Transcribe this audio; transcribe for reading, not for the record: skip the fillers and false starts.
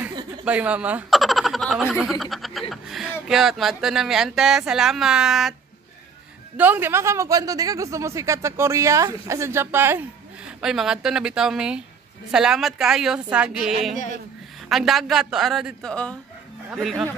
Bye, mama. Cute, madto na mi ante. Salamat. Dong, di man ka magkwento, di ka gusto mo sikat sa Korea, ay sa Japan. Ay, mga to na bitaw mi. Salamat kaayo sa saging. Ang dagat to ara dito oh. Dili.